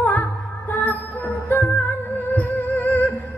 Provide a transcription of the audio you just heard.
กับกัน